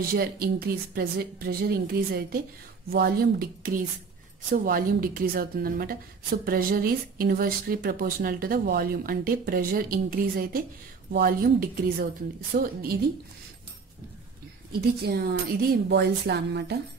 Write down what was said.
Pressure increase అయితే volume decrease. So volume decrease అవుతుంది అనమాట. So pressure is inversely proportional to the volume, అంటే pressure increase అయితే volume decrease అవుతుంది. So ఇది బాయిల్స్ లా అనమాట.